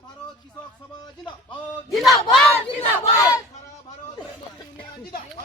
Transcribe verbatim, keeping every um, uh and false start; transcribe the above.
ভারত কৃষক সভা জিন্দাবাদ। জিন্দাবাদ, জিন্দাবাদ। সারা ভারত ইউনিয়ন জিন্দাবাদ।